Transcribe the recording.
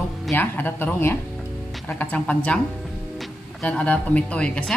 Ya, ada terung ya, ada kacang panjang, dan ada tomato ya guys ya.